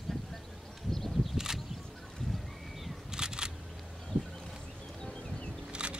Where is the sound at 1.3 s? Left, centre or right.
Centre.